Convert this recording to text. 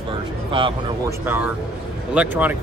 Version, 500 horsepower, electronic.